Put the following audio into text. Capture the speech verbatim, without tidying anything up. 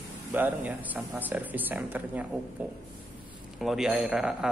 Bareng ya sama service centernya Oppo. Kalau di area.